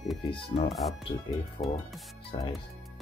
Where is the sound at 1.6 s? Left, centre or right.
Left.